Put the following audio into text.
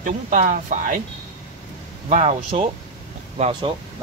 Chúng ta phải vào số.